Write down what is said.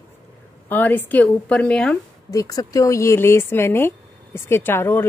और इसके ऊपर में हम देख सकते हो ये लेस मैंने इसके चारों ओर।